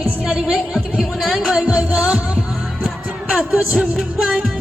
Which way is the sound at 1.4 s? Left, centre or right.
Right.